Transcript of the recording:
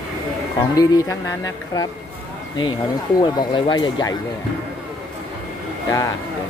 ของดีๆทั้งนั้นนะครับ นี่หอยแมงภู่บอกเลยว่าใหญ่ๆเลยอะ จ้าเดี๋ยว